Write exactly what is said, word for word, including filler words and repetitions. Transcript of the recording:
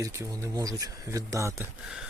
Скільки вони можуть віддати.